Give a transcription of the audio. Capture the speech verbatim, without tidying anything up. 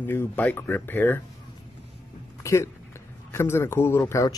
New bike repair kit. Comes in a cool little pouch.